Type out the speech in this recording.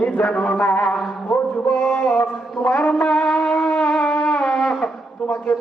জানো না। ও যুবক, তোমার মা তোমাকে।